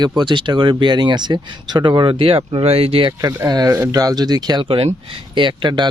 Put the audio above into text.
25টা করে বিয়ারিং আছে ছোট বড় দিয়ে। আপনারা এই যে একটা ডাল যদি খেয়াল করেন, এই একটা ডাল।